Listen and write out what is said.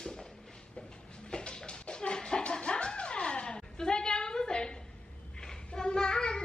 ¿Tú sabes qué vamos a hacer? Mamá.